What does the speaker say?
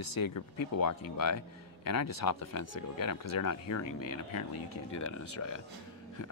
See a group of people walking by, and I just hop the fence to go get them because they're not hearing me, and apparently you can't do that in Australia.